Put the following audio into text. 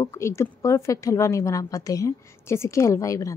एकदम परफेक्ट हलवा नहीं बना पाते हैं जैसे कि हलवाई बनाते।